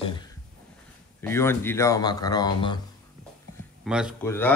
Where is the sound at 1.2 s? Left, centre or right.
Centre.